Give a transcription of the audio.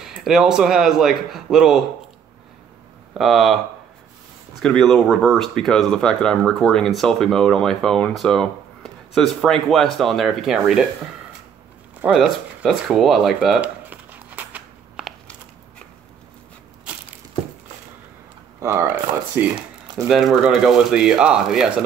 And it also has like little, it's going to be a little reversed because of the fact that I'm recording in selfie mode on my phone. So it says Frank West on there if you can't read it. All right, that's cool. I like that. All right, let's see. And then we're going to go with the, yes,